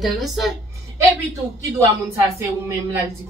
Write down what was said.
Enterese. Epi tou, ki dwa moun sa se ou menm l al di.